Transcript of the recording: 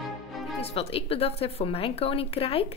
Dit is wat ik bedacht heb voor mijn koninkrijk.